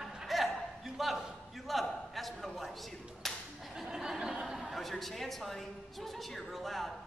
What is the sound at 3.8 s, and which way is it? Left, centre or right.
Chuckle, centre.